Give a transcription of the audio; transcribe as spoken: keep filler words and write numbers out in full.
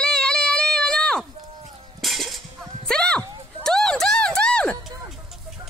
Allez, allez, allez, Manon. C'est bon. Tourne, tourne, tourne.